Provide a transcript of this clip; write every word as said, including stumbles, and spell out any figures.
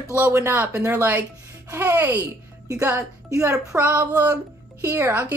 Blowing up and they're like, hey, you got, you got a problem? Here, I'll give